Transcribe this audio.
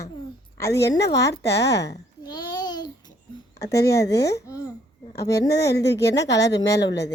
அது என்ன வார்த்தை? தெரியாது. அப்போ என்னதான் எழுதிருக்கு? என்ன கலரு மேலே உள்ளது?